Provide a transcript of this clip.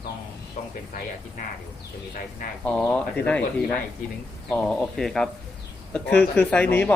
ต้องเป็น site อาทิตย์หน้าเดี๋ยวจะมี site อาทิตย์หน้า อ๋ออาทิตย์หน้าอีกทีนะ อีกทีนึง อ๋อโอเคครับ คือ site นี้